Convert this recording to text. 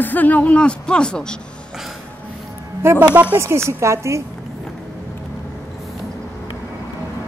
Θέλω να σπάσω. Ρε μπαμπά, πες και εσύ κάτι.